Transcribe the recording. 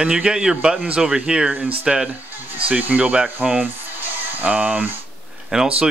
And you get your buttons over here instead, so you can go back home. And also